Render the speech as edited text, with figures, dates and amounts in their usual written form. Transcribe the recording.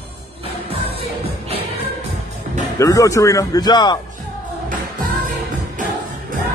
There we go, Tarina. Good job.